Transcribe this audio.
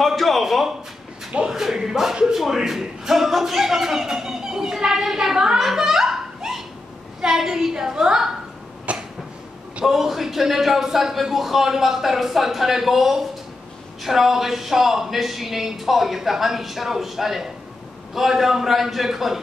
حاج آقا، ما خیلی وقت بریدیم. خوب درد بی دوا. درد بی دوا. توخی که نجاست بگو خانم اختر السلطنه گفت چراغ شاه نشین این طایفه همیشه روشنه، قدم رنجه کنی.